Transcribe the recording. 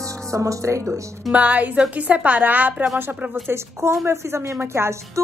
Só mostrei dois. Mas eu quis separar pra mostrar pra vocês como eu fiz a minha maquiagem.